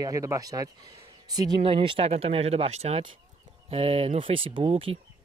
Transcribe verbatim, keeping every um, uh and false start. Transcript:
Ajuda bastante. Seguindo nós no Instagram também ajuda bastante. É, no Facebook.